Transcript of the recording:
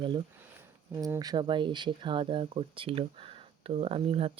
গেল। সবাই এসে খাওয়া দাওয়া করছিল। তো আমি ভাবছি।